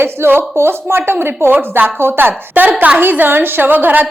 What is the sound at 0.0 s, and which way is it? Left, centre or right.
Speech, right.